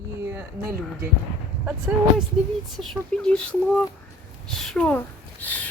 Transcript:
І нелюдяні. А це ось, дивіться, що підійшло. Що?